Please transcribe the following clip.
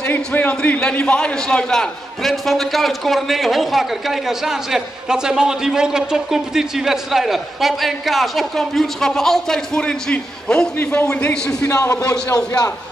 1, 2 en 3. Lenny Waaier sluit aan. Brent van der Kuit, Corné Hoogakker. Kijk eens aan zeg. Dat zijn mannen die we ook op topcompetitiewedstrijden, op NK's, op kampioenschappen altijd voorin zien. Hoog niveau in deze finale boys 11 jaar.